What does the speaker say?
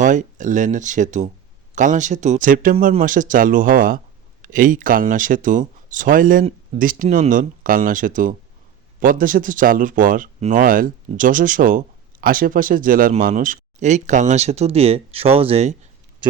6 লেনের সেতু। কালনা সেতু সেপ্টেম্বর মাসে চালু হওয়া এই কালনা সেতু 6 লেন দৃষ্টিনন্দন কালনা সেতু। পদ্মা সেতু চালুর পর নড়াইল, যশোর সহ আশেপাশের জেলার মানুষ এই কালনা সেতু দিয়ে সহজেই।